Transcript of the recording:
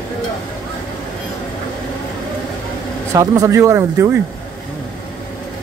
साथ में सब्जी वगैरह मिलती होगी।